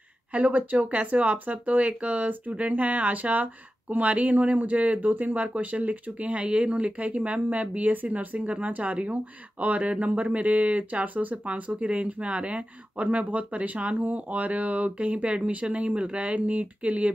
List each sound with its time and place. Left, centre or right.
0.3 s speech: right